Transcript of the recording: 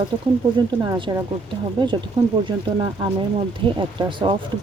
ততক্ষণ পর্যন্ত নাড়াচাড়া করতে হবে যতক্ষণ পর্যন্ত না আমের মধ্যে একটা সফট।